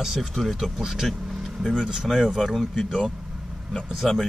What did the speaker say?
W której to puszczy były doskonałe warunki do zamelioracji.